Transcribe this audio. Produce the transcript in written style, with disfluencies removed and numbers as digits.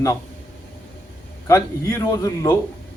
విన్నాం. కానీ ఈ రోజుల్లో